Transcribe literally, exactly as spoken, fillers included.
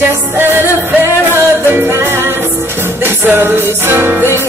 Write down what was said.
Just an affair of the past. Then suddenly something.